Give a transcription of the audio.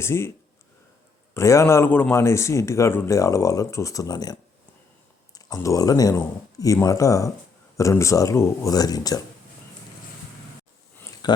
ప్రయాణాలు కూడా మానేసి ఇంటికాడ ఉండే ఆడవాళ్ళని చూస్తున్నాను నేను. అందువల్ల నేను ఈ మాట రెండుసార్లు ఉదహరించాను.